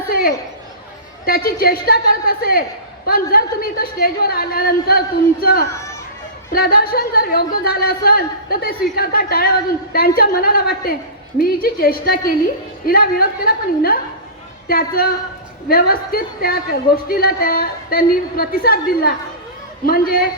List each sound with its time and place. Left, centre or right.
0.1 s a woman's voice: left